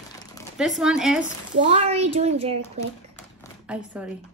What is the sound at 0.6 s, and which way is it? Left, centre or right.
Speech, centre.